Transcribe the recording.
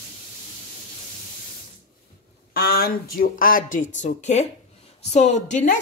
And you add it, okay? So the next